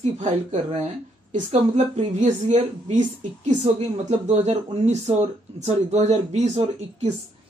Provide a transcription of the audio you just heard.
की फाइल कर रहे हैं, इसका मतलब प्रीवियस ईयर 20-21 हो गई, मतलब 2019 और सॉरी 2020 और 21।